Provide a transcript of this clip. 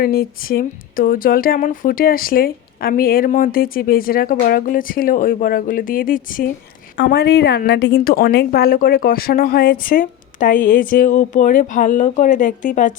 নিচ্ছি। তো জলটা এমন ফুটে আসলে আমি এর মধ্যে যে ভেজে রাখা বড়াগুলো ছিল ওই বড়াগুলো দিয়ে দিচ্ছি। আমার এই রান্নাটি কিন্তু অনেক ভালো করে কষানো হয়েছে, তাই এই যে উপরে ভালো করে দেখতেই পাচ্ছি।